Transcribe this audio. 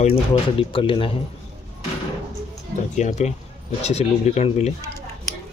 Oil में थोड़ा सा डिप कर लेना है ताकि यहाँ पे अच्छे से लुब्रिकेंट मिले।